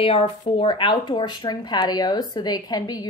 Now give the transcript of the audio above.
They are for outdoor string patios, so they can be